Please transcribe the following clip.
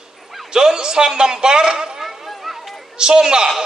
Chun Sam number 50.